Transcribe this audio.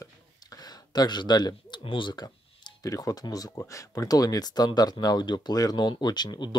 Также далее музыка. Переход в музыку. Магнитола имеет стандартный аудиоплеер, но он очень удобный.